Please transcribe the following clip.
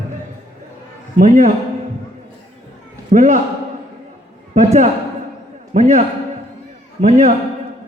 മഞ്ഞ, വെള്ള, പച്ച, മഞ്ഞ, മഞ്ഞ.